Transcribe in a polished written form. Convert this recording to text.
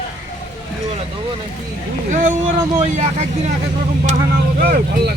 ওরম ওই এক একদিন এক এক রকম বাহানা, ভালো লাগে।